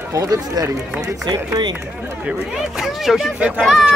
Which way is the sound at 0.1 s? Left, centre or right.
Right.